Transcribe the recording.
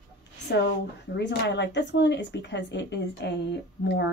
So the reason why I like this one is because it is a more